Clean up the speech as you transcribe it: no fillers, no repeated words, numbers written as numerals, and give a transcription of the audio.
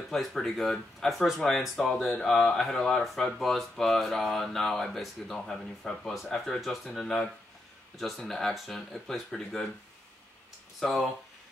It plays pretty good. At first when I installed it, I had a lot of fret buzz, but now I basically don't have any fret buzz. After adjusting the neck, adjusting the action, it plays pretty good. So